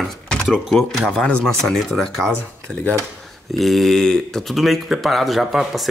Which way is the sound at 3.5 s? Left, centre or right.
Centre.